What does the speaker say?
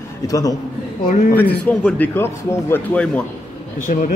Et toi non. Oh, lui. En fait, c'est soit on voit le décor, soit on voit toi et moi. J'aimerais bien.